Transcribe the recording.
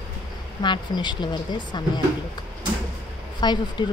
Mat ஃபினிஷில் வருது. செம்மையாக இருக்குது லுக். 550.